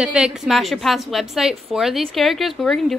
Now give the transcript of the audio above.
Specific Smash or Pass website for these characters, but we're gonna do